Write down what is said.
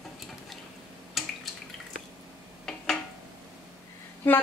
Ich mag